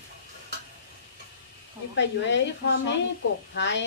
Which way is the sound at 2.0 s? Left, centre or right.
Left.